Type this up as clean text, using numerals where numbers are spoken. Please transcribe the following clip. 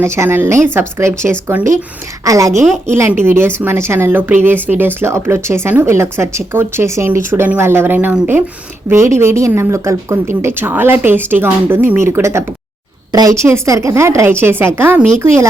ఛానల్ని సబ్స్క్రైబ్ చేసుకోండి. అలాగే ఇలాంటి వీడియోస్ మన ఛానల్లో ప్రీవియస్ వీడియోస్లో అప్లోడ్ చేశాను, వెళ్ళి ఒకసారి చెక్అవుట్ చేసేయండి. చూడని వాళ్ళు ఎవరైనా ఉంటే వేడి వేడి అన్నంలో కలుపుకొని తింటే చాలా టేస్టీగా ఉంటుంది. మీరు కూడా తప్ప ట్రై చేస్తారు కదా. ట్రై చేశాక మీకు ఎలా